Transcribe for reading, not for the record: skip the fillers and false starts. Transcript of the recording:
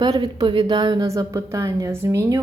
Тепер відповідаю на запитання, змінювати.